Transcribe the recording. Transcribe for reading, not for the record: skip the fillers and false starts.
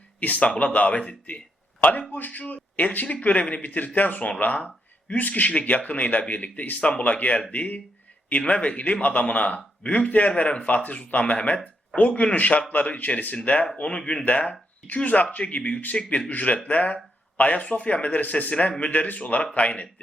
İstanbul'a davet etti. Ali Kuşçu elçilik görevini bitirdikten sonra 100 kişilik yakınıyla birlikte İstanbul'a geldi. İlme ve ilim adamına büyük değer veren Fatih Sultan Mehmet o günün şartları içerisinde onu günde 200 akçe gibi yüksek bir ücretle Ayasofya Medresesi'ne müderris olarak tayin etti.